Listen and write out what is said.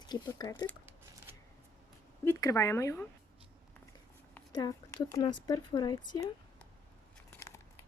Такий пакетик. Відкриваємо його. Так, тут у нас перфорація.